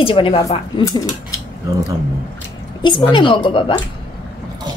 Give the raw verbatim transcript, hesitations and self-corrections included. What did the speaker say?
ଯିବନି ବାବା। 연어 뭐. ଇସ୍ମନେ ମଗो ବାବା।